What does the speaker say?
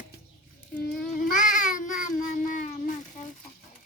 Ma, ma, ma, ma, ma.